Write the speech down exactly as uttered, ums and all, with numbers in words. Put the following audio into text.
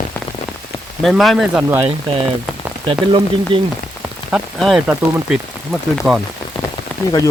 ใบไม้ไม่สั่นไหว แต่แต่เป็นลมจริง ๆ พัดไอ้ประตูมันปิดเมื่อคืนก่อน นี่ก็อยู่